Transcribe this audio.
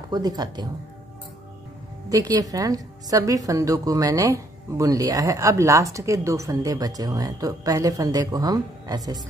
आपको दिखाती हूँ। देखिए फ्रेंड्स, सभी फंदों को मैंने बुन लिया है। अब लास्ट के दो फंदे बचे हुए हैं, तो पहले फंदे को हम ऐसे।